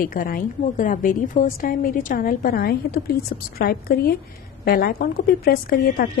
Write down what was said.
लेकर आई हूँ। अगर आप very first time मेरे चैनल पर आए हैं तो प्लीज़ सब्सक्राइब करिए, बेल आइकॉन को भी प्रेस करिए ताकि।